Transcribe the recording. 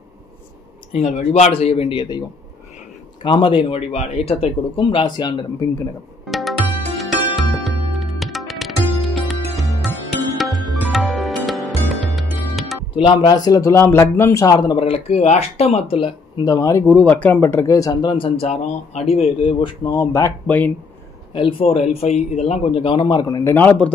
நீங்கள் வழிபாடு செய்ய வேண்டிய தெய்வம் காமதேனு வழிபாடு ஏற்றத்தை கொடுக்கும். ராசியா நிறம் பிங்க் நிறம். துலாம் ராசியில் துலாம் லக்னம் சார்ந்த நபர்களுக்கு அஷ்டமத்தில் இந்த மாதிரி குரு வக்கரம் பெற்றிருக்கு, சந்திரன் சஞ்சாரம், அடிவயிறு, உஷ்ணம், back pain, L4 L5 இதெல்லாம் கொஞ்சம் கவனமாக இருக்கணும். இன்றைய நாளை பொறுத்த.